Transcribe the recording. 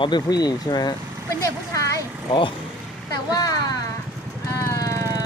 อ๋อเป็นผู้หญิงใช่ไหมฮะ เป็นเด็กผู้ชาย อ๋อ แต่ว่า